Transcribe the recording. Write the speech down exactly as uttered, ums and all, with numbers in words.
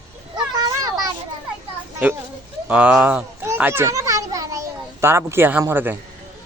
তারা বাড়ি। ও আচ্ছা, তারা কি হাম হরে দে।